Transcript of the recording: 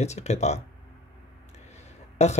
قطعة.